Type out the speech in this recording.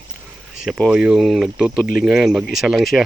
Siya po yung nagtutudling ngayon, mag-isa lang siya.